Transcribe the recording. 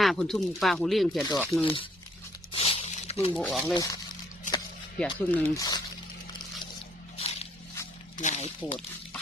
ผลชุ่มปลาหูเลี้ยงเพียดอกหนึ่ง มึงบ่ออกเลย เพียชุ่มหนึ่ง หลายโพด